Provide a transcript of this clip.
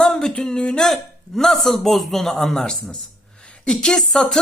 Bütünlüğünü nasıl bozduğunu anlarsınız. İki satır.